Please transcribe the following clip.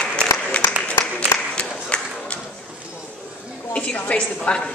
If you can face the back.